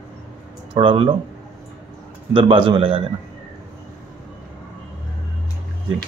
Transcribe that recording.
थोड़ा लो, उधर बाजू में लगा देना जी।